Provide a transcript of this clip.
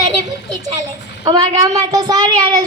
ભક્તિ ચાલે છે. અમારા ગામમાં તો સારી હાલે.